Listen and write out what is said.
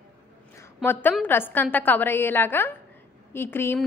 మొత్తం రస్క్ అంతా కవర్ అయ్యేలాగా ఈ క్రీమ్.